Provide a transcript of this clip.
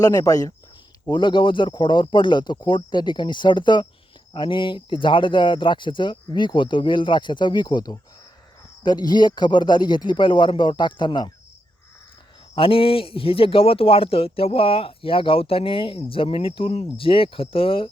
नाही पाहिजे. ओलं गवत जर खोडावर पडलं तर खोड त्या ठिकाणी सडतं आणि ते झाड द्राक्षाचं वीक होतं, वेल द्राक्षाचा वीक होतो. तर ही एक खबरदारी घेतली पाहिजे वारंवार टाकताना. आणि हे जे गवत वाढतं तेव्हा या गवताने जमिनीतून जे खतं